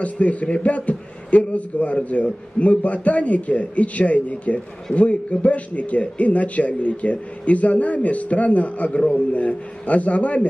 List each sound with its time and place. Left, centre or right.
0.0 s speech: left